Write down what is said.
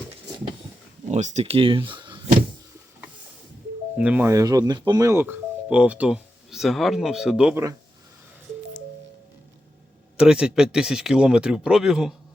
Ось такий він. Немає жодних помилок. По авто все гарно, все добре. 35 тисяч кілометрів пробігу.